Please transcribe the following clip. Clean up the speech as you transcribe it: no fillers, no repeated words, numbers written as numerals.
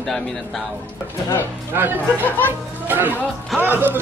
Dami ng tao.